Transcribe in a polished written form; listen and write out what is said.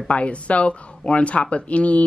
By itself or on top of any